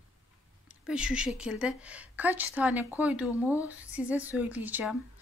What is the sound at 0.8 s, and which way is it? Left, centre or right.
Speech, centre.